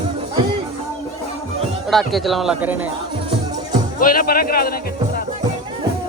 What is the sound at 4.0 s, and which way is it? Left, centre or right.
Speech, left.